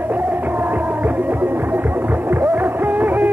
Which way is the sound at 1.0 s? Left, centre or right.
Right.